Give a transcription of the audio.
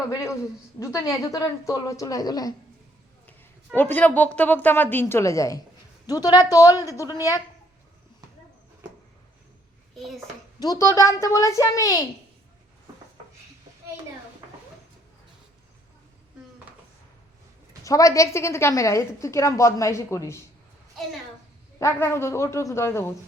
বেরিয়ে জুতো নিয়ে আয়, জুতোটা তোল, চলে আয়, চলে আয়। ওর পিছনে বকতে বকতে আমার দিন চলে যায়। জুতোটা তোল, দুটো নিয়ে আয়। জুতোটা আনতে বলেছি আমি। সবাই দেখছে কিন্তু ক্যামেরায়, তুই কিরম বদমাইশি করিস। রাখ রাখ, ওটা দরে দেবো।